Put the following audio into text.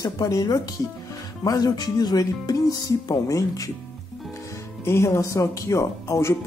Aparelho aqui, mas eu utilizo ele principalmente em relação aqui, ó, ao